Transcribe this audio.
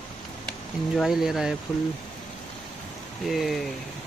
Enjoy ले रहा है फुल। ये।